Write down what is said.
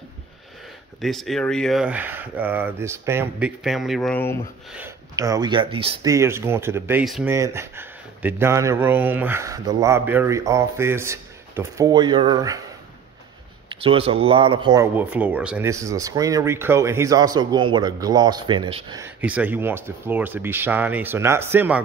This area, this big family room. We got these stairs going to the basement, the dining room, the library office, the foyer. So it's a lot of hardwood floors. And this is a screen and recoat. And he's also going with a gloss finish. He said he wants the floors to be shiny. So not semi.